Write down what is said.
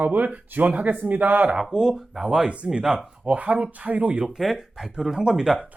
사업을 지원하겠습니다 라고 나와 있습니다. 하루 차이로 이렇게 발표를 한 겁니다.